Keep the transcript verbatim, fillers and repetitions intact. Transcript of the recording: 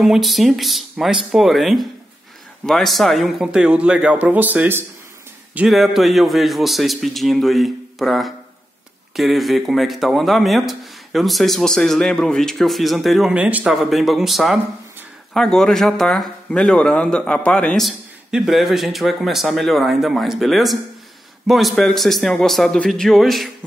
Muito simples, mas porém vai sair um conteúdo legal para vocês. Direto aí eu vejo vocês pedindo aí para querer ver como é que tá o andamento. Eu não sei se vocês lembram o vídeo que eu fiz anteriormente, estava bem bagunçado. Agora já está melhorando a aparência e breve a gente vai começar a melhorar ainda mais, beleza? Bom, espero que vocês tenham gostado do vídeo de hoje.